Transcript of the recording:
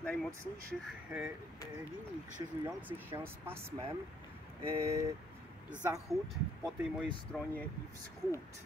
Najmocniejszych linii krzyżujących się z pasmem zachód po tej mojej stronie i wschód.